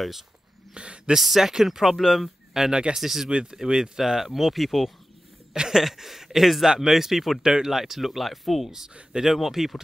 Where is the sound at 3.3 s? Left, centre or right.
Right; by 4.9 s centre.